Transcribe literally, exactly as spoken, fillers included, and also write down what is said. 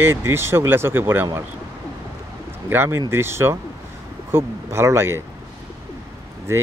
এই দৃশ্যগুলো চোখে পড়ে আমার, গ্রামীণ দৃশ্য খুব ভালো লাগে যে।